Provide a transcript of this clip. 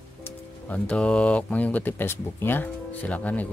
Untuk mengikuti Facebooknya, silakan.